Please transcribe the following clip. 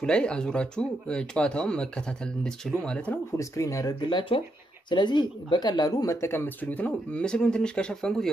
ላይ አዙራችሁ ጨዋታውን መከታተል እንድትችሉ ማለት ነው። Full screen ያደርግላችኋል። ስለዚህ በቀላሉ መጠቀም የምትችሉት ነው። ምስሉን ትንሽ ከሸፈንኩት።